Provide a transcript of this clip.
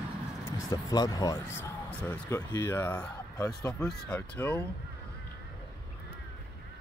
It's the flood heights. So it's got here post office, hotel.